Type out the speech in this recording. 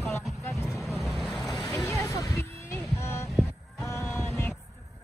Kolam juga habis itu. Thank you, Sophie. Next.